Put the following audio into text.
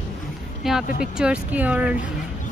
यहाँ पे पिक्चर्स की और।